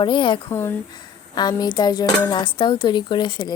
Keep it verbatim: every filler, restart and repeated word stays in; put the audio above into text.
এখন আমি তার জন্য নাস্তাও তৈরি করে ফেলে।